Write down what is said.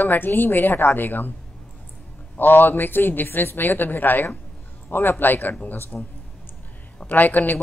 Automatically ही मेरे हटा देगा और मेरे से ये डिफरेंस नहीं हो तभी हटाएगा। और मैं अप्लाई कर दूंगा उसको। अप्लाई करने के